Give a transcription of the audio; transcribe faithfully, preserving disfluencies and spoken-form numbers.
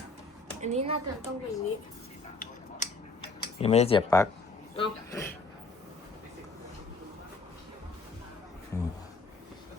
อันนี้น่าจะต้องเป็นอย่างนี้ ยังไม่ได้เสียบปลั๊ก เอา อืม